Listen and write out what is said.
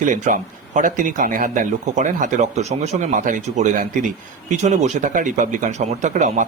Trump. হঠাৎ তিনি কানে হাত দেন, লক্ষ্য করেন হাতে রক্ত, সঙ্গে সঙ্গে মাথা নিচু করে দেন তিনি। পিছনে বসে থাকা রিপাবলিকান সমর্থকরাও মাথা